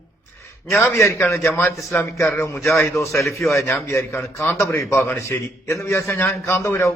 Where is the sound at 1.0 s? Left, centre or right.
Left.